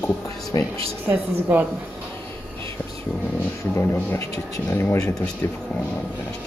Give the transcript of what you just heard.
Kuk, smeješ se. Sve si zgodna. Šta si ono, bolje obraščići, da ne može to Stjepko ono obraščići.